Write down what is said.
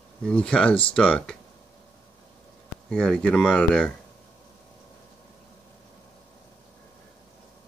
And he got stuck. I gotta get him out of there.